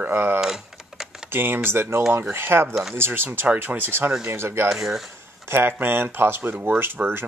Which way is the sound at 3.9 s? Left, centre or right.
Right.